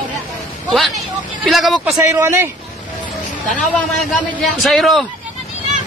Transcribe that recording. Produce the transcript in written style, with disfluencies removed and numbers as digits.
Wa, pila ka pasahero ani? Tanawang mga gamit niya. Pasahero.